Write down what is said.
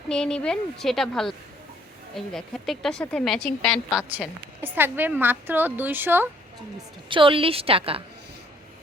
নিয়ে নেবেন যেটা ভালো। এই দেখেন, প্রত্যেকটার সাথে ম্যাচিং প্যান্ট পাচ্ছেন। থাকবে মাত্র 240 টাকা।